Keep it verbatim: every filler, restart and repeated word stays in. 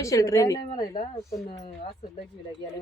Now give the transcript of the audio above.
Special train आहे. नाही म्हणायला पण असं लघवीला गेल्या.